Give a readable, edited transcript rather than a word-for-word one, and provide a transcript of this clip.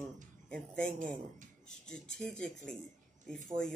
And thinking strategically before you.